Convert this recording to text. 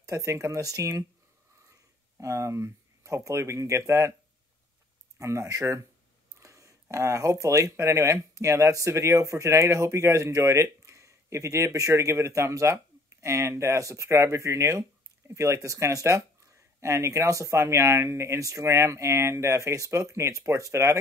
I think, on this team. Hopefully we can get that. I'm not sure. Hopefully. But anyway, yeah, that's the video for tonight. I hope you guys enjoyed it. If you did, be sure to give it a thumbs up and subscribe if you're new, if you like this kind of stuff. And you can also find me on Instagram and Facebook, Nate Sports Fanatic.